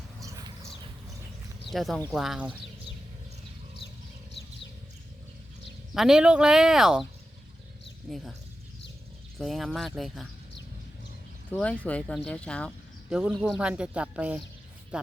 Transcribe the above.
เจ้าทองกวาว มานี่ลูกแล้ว นี่ค่ะ สวยงามมากเลยค่ะ สวยสวยตอนเช้าเช้าๆเดี๋ยวคุณครูพันธ์จะจับไป